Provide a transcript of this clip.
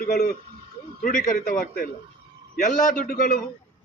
ದುಡ್ಡುಗಳು ಕ್ರೋಢೀಕರಿತವಾಗ್ತಾ ಇಲ್ಲ. ಎಲ್ಲ ದುಡ್ಡುಗಳು.